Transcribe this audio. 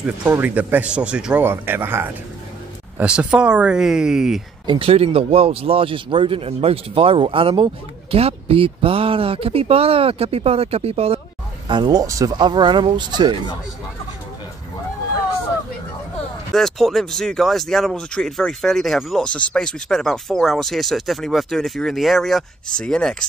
With probably the best sausage roll I've ever had. A safari! Including the world's largest rodent and most viral animal, capybara, capybara, capybara, capybara. And lots of other animals too. There's Port Lympne Zoo, guys. The animals are treated very fairly. They have lots of space. We've spent about 4 hours here, so it's definitely worth doing if you're in the area. See you next.